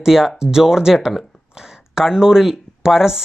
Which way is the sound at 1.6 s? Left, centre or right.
Centre.